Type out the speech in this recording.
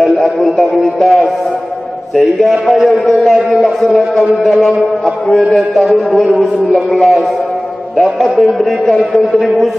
Dan akuntabilitas, sehingga apa yang telah dilaksanakan dalam APBD tahun 2019 dapat memberikan kontribusi.